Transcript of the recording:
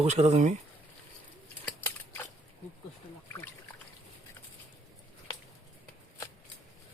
बघू शकता तुम्ही. खूप कष्ट लागतात.